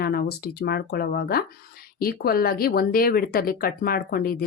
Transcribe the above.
ನಾವು stitch ಮಾಡ್ಕೊಳ್ಳೋವಾಗ equal ಆಗಿ ಒಂದೇ ವಿಡ್ತಲ್ಲಿ ಕಟ್ ಮಾಡ್ಕೊಂಡಿದ್ದೀರಿ.